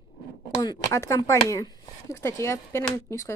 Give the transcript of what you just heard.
Он от компании. Кстати, я пирамиду не сказал.